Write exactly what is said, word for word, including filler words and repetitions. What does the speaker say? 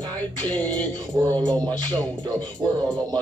nineteen. World on my shoulder, world on my